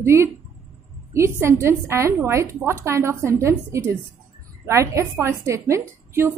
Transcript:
Read each sentence and write what kind of sentence it is. Write S for statement, Q.